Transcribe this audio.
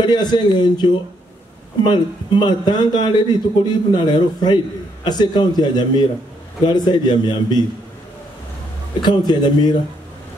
Ase eng'encho matanga are rituko ribuna rero Friday ase county ya Nyamira gari zaidi ya 200 county ya Nyamira.